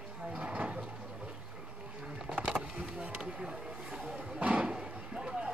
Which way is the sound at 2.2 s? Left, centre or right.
Centre.